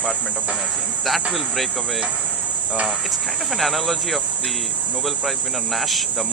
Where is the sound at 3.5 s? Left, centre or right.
Centre.